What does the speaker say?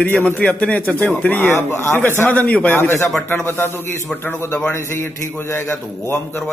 रही है, मंत्री आते नहीं, चर्चाएं होती रही है, इनका समाधान नहीं हो पाया। आप ऐसा बटन बता दो कि इस बटन को दबाने से ये ठीक हो जाएगा तो वो हम करवा।